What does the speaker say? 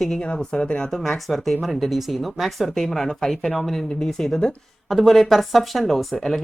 Thinking എന്ന പുസ്തകത്തിനകത്ത് max വെർത്തൈമർ introduce ചെയ്യുന്നു. Max വെർത്തൈമർ ആണ് 5 ഫെനോമിനൻ ഇൻട്രൊഡ്യൂസ് ചെയ്തത്. അതുപോലെ പെർസെപ്ഷൻ ലോസ് അല്ലെങ്കിൽ